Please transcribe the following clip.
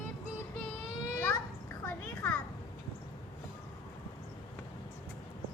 รถคนที่ขับ